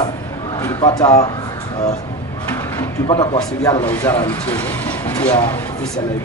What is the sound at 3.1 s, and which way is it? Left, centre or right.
Speech, centre.